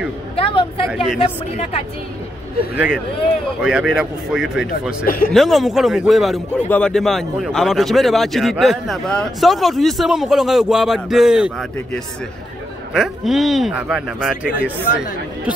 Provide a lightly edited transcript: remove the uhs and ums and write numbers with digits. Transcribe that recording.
Gamba omusajja nze mulina kati. Otegedde? Oyo abeera ku For You 24/7. Naye ng'omukolo mugwebale, omukolo gwabadde maanyi, abantu ekimere bakiridde. Sooka otuyiseemu omukolo nga we gwabadde. Bategese. Eh? Abaana bategese.